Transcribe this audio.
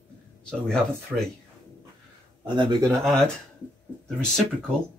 So we have a 3. And then we're going to add the reciprocal